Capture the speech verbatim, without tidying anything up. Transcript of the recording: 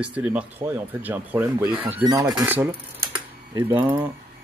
Tester les Mark trois et en fait j'ai un problème, vous voyez, quand je démarre la console, et eh ben.